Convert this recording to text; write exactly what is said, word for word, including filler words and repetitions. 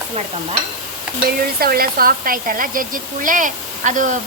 ಮಾಡ್ಕೊಂಬ. ಬೆಳ್ಳುಳ್ಳಿ ಸಹ ಒಳ್ಳೆ ಸಾಫ್ಟ್ ಆಯ್ತಲ್ಲ, ಜಜ್ಜಿದ ಕೂಡಲೇ ಅದು.